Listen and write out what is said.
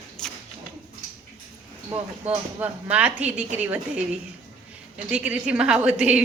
બહ બહ બહ, માથી દીકરી વધેવી, દીકરીથી માં વધેવી.